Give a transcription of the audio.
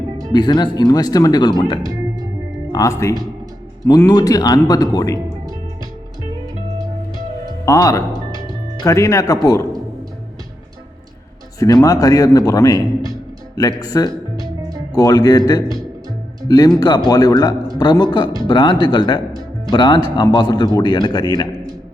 Business ഇൻവെസ്റ്റ്മെൻറ്റുകളുമുണ്ട്. ആസ്തി 350 കോടി. 6. Kareena Kapoor. Cinema കരിയറിന് പുറമെ ലെക്സ്, കോൾഗേറ്റ്, ലിംക പോലെയുള്ള പ്രമുഖ ബ്രാൻഡുകളുടെ ബ്രാൻഡ് അംബാസഡർ കൂടിയാണ് കരീന.